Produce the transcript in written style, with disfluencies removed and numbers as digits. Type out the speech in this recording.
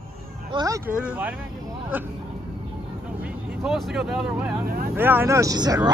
Oh, hey, Kaden. Why did I get lost? No, he told us to go the other way. Yeah, I know. She said